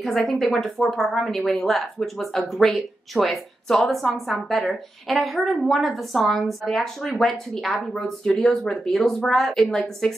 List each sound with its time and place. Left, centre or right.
0.0 s a woman's voice: centre